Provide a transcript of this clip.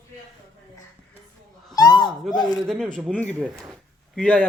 Ha, yok ben öyle demiyorum işte bunun gibi. Güya.